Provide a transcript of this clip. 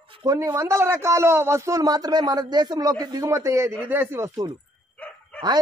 కొన్ని వందల రకాల వస్తువులు మాత్రమే మన దేశంలోకి దిగుమతి అయ్యేది, విదేశీ వస్తువులు. ఆయన.